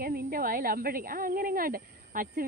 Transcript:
നിന്റെ വായിൽ അമ്പഴങ്ങ, അങ്ങനെ കണ്ട് അച്ഛൻ.